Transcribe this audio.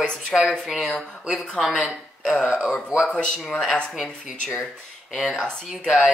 Subscribe if you're new, leave a comment or what question you want to ask me in the future, and I'll see you guys.